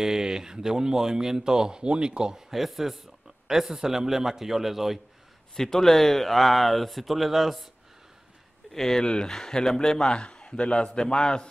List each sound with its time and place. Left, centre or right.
0.0 s speech: centre
2.5 s speech: centre
5.6 s speech: centre
8.7 s a man's voice: centre
9.0 s a man's voice: left
10.1 s a man's voice: left